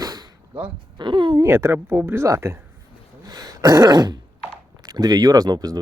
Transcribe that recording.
Да? Ні, треба пообрізати. Диви, Юра знов пиздує.